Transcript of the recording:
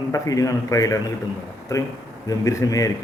ഫീലിംഗാണ് ട്രെയിലറിന് കിട്ടുന്നത്. അത്രയും ഗംഭീര സിനിമയായിരിക്കും.